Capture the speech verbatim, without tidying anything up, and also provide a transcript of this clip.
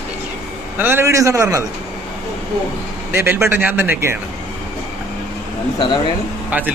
നല്ല നല്ല വീഡിയോസാണ് പറഞ്ഞത്. ദേ ബെൽ ബട്ടൺ ഞാൻ തന്നെയൊക്കെയാണ്. സ്ഥലം എവിടെയാണ്? പാച്ചിൽ.